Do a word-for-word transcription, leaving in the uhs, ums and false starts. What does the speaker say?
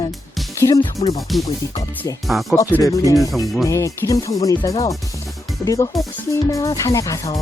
기름 성분을 머금고 있어요, 이 껍질에. 아, 껍질에 비닐 성분. 네, 기름 성분이 있어서 우리가 혹시나 산에 가서.